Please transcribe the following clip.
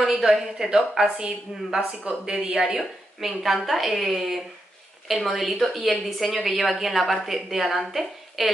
Bonito es este top, así básico de diario. Me encanta el modelito y el diseño que lleva aquí en la parte de adelante.